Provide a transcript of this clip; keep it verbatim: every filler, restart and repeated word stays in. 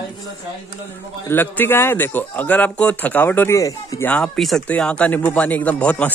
लगती क्या है देखो, अगर आपको थकावट हो रही है यहाँ पी सकते हो, यहाँ का नींबू पानी एकदम बहुत मस्त।